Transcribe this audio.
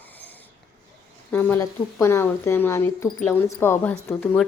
आम्हाला तूप पण आवडतं, त्यामुळे आम्ही तूप लावूनच पाव भाजतो. तुम्ही.